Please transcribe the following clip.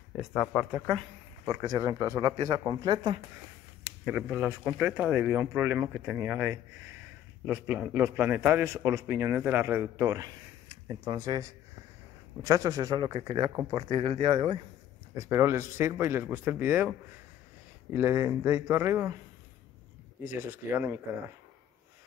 Esta parte acá, porque se reemplazó la pieza completa. Se reemplazó completa debido a un problema que tenía de los planetarios o los piñones de la reductora. Entonces, muchachos, eso es lo que quería compartir el día de hoy. Espero les sirva y les guste el video y le den dedito arriba y se suscriban a mi canal.